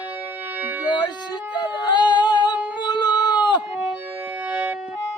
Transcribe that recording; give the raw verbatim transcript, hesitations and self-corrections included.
জয় সীতারাম বলো।